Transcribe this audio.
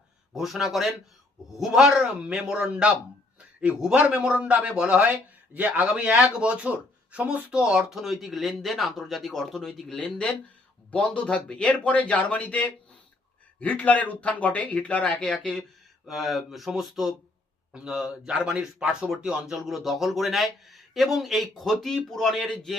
ঘোষণা করেন Hoover memorandum. এই হুভার মেমোরান্ডামে বলা হয় যে আগামী 1 বছর সমস্ত অর্থনৈতিক লেনদেন, আন্তর্জাতিক অর্থনৈতিক লেনদেন বন্ধ থাকবে। এরপরে জার্মানিতে হিটলারের উত্থান ঘটে। হিটলার একে একে সমস্ত জার্মানির পার্শ্ববর্তী অঞ্চলগুলো দখল করে নেয় এবং এই ক্ষতিপূরণের যে